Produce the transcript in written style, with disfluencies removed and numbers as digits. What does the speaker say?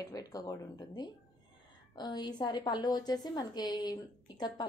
వెయిట్గా కూడా ఉంటుంది. ఈ సారీ పళ్ళు వచ్చేసి మనకి ఇక్కత్ పళ్ళు.